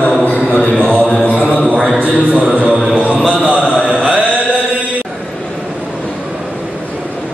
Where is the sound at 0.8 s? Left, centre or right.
Centre.